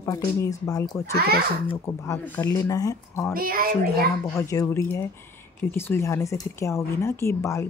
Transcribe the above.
पाटे में इस बाल को अच्छी तरह से हम लोग को भाग कर लेना है और सुलझाना बहुत ज़रूरी है, क्योंकि सुलझाने से फिर क्या होगी ना कि बाल।